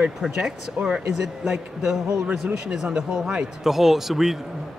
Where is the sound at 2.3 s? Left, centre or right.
Right.